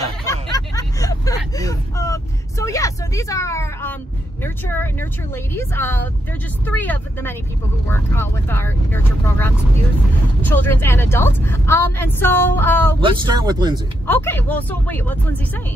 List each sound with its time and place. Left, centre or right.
0.3 s vehicle: centre
4.4 s speech: centre
13.0 s speech: centre
14.0 s speech: centre